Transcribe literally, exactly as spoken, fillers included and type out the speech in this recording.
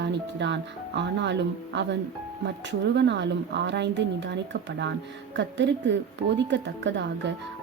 நிதானிக்கிறான். ஆனாலும் அவன் மற்றொருவனாலும் ஆராய்ந்து நிதானிக்கப்படான். கர்த்தருக்குப் போதிக்கத்தக்கதாக.